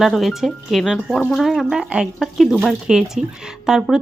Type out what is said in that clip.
রয়েছে। কেনার পর মনে হয় আমরা একবার কি দুবার খেয়েছি, তারপরে।